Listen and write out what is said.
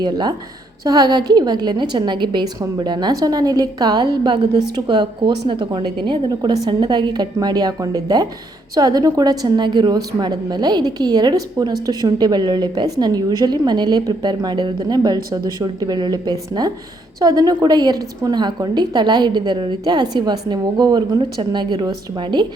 ಬೇಯಲ್ಲ. So ಹಾಗಾಗಿ ಇವಾಗಲೇ ಚೆನ್ನಾಗಿ ಬೇಯಿಸ್ಕೊಂಡ್ಬಿಡೋಣ. ಸೊ ನಾನಿಲ್ಲಿ ಕಾಲು ಭಾಗದಷ್ಟು ಕೋಸನ್ನ ತೊಗೊಂಡಿದ್ದೀನಿ. ಅದನ್ನು ಕೂಡ ಸಣ್ಣದಾಗಿ ಕಟ್ ಮಾಡಿ ಹಾಕ್ಕೊಂಡಿದ್ದೆ. ಸೊ ಅದನ್ನು ಕೂಡ ಚೆನ್ನಾಗಿ ರೋಸ್ಟ್ ಮಾಡಿದ್ಮೇಲೆ ಇದಕ್ಕೆ 2 ಸ್ಪೂನಷ್ಟು ಶುಂಠಿ ಬೆಳ್ಳುಳ್ಳಿ ಪೇಸ್ಟ್. ನಾನು ಯೂಶ್ವಲಿ ಮನೇಲೇ ಪ್ರಿಪೇರ್ ಮಾಡಿರೋದನ್ನೇ ಬಳಸೋದು ಶುಂಠಿ ಬೆಳ್ಳುಳ್ಳಿ ಪೇಸ್ಟ್ನ. ಸೊ ಅದನ್ನು ಕೂಡ 2 ಸ್ಪೂನ್ ಹಾಕ್ಕೊಂಡು ತಳ ಹಿಡಿದಿರೋ ರೀತಿ ಹಸಿ ವಾಸನೆ ಹೋಗೋವರೆಗೂ ಚೆನ್ನಾಗಿ ರೋಸ್ಟ್ ಮಾಡಿ.